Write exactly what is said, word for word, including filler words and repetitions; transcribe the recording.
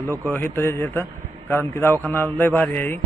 लोक इथं येतात, कारण की दवाखाना लय भारी आहे.